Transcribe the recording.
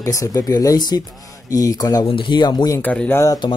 Que es el propio Leipzig, y con la Bundesliga muy encarrilada, tomando